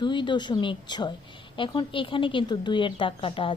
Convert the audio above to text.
2.6। এখন এখানে কিন্তু 2-এর দাগ কাটা।